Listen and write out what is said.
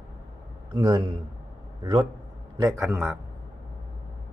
เงิน รถและขันหมาก